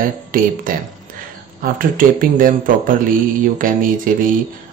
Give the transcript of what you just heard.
Tape them. After taping them properly, you can easily